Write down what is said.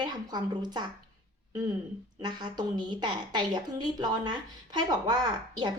ทำความรู้จัก นะคะ ตรงนี้แต่อย่าเพิ่งรีบร้อนนะไพ่บอกว่าอย่า